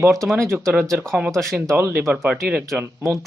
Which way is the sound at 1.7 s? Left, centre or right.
Right.